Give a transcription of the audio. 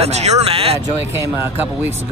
That's your mat? Yeah, Joey came a couple weeks ago.